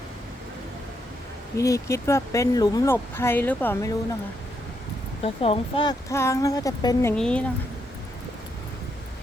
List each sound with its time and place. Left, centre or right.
1.5 s speech: centre
5.2 s speech: left
7.2 s speech: centre